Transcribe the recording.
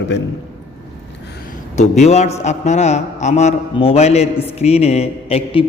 পারবেন। তো ভিউয়ার্স, আপনারা আমার মোবাইলের স্ক্রিনে একটি